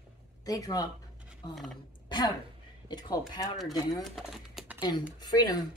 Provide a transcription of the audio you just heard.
They drop powder. It's called Powder Doom, and Freedom.